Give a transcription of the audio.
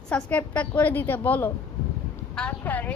সাবস্ক্রাইবটা করে দিতে বলো। আচ্ছা।